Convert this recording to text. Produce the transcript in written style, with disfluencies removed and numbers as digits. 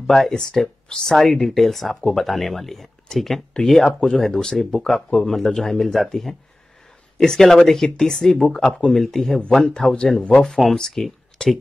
By step सारी details आपको बताने वाली है, ठीक है। तो ये आपको जो है दूसरी बुक आपको मतलब जो है मिल जाती है। इसके अलावा देखिए तीसरी बुक आपको मिलती है 1000 वर्ब फॉर्म्स की, ठीक।